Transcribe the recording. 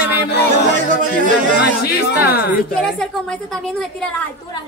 Machista. Si quiere ser como este también no se tira a las alturas.